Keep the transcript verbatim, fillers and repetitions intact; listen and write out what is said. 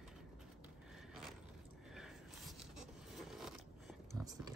That's the